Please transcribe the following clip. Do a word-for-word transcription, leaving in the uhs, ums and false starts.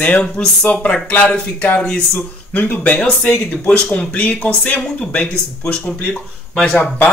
Exemplo só para clarificar isso muito bem. Eu sei que depois complicam, sei muito bem que isso depois complicam, mas a